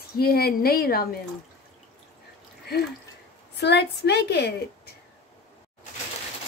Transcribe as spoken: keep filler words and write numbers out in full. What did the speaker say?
ये है नई ramen. So let's make it.